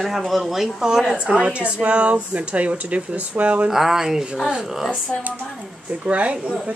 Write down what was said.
To have a little length on it. It's going to let you swell. I'm going to tell you what to do for the swelling. I usually swell. Oh, that's the same one mine is. Good, great. Let me put